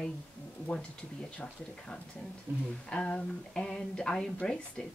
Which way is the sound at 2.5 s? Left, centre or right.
Right.